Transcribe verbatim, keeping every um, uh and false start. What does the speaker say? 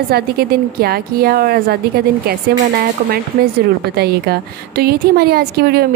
आज़ादी के दिन क्या किया और आज़ादी का दिन कैसे मनाया, कमेंट में ज़रूर बताइएगा। तो ये थी हमारी आज की वीडियो।